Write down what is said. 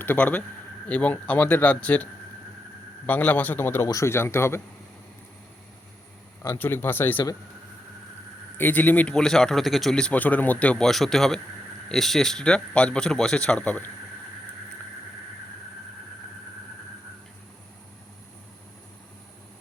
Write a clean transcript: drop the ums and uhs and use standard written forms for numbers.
করতে পারবে এবং আমাদের রাজ্যের বাংলা ভাষা তোমাদের অবশ্যই জানতে হবে আঞ্চলিক ভাষা হিসেবে। এজ লিমিট বলেছে 18 থেকে 40 বছরের মধ্যে বয়স হতে হবে। এসসি এসটিরা 5 বছর বয়সে ছাড় পাবে।